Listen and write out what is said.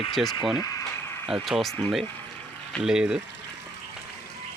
Check చేసుకొని అది చూస్తుంది, లేదు.